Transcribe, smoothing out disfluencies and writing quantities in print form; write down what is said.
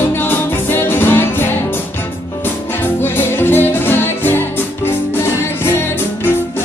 Number 7, Black Jack. Halfway to heaven, Black Jack. Black Jack.